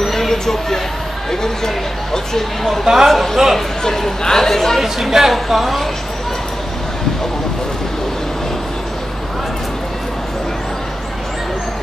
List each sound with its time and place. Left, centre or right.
0.0 s a sound: centre
1.3 s speech: centre
2.8 s a man's voice: centre
3.5 s speech: centre
4.7 s a woman's voice: centre